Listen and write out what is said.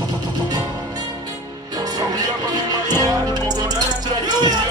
So we a go give my yard, we go gonna try.